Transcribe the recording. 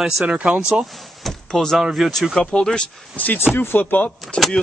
Center console. Pulls down, reveal two cup holders. Seats do flip up to view.